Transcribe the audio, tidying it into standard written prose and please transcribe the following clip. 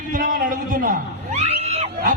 అని అడుగుతున్నా.